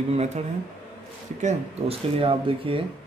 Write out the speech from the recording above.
Method है, ठीक है। तो उसके लिए आप देखिए।